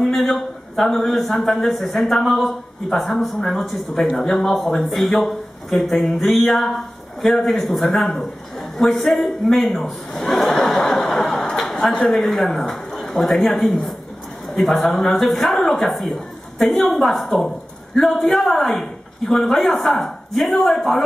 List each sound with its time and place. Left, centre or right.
0.0 s a man's voice: centre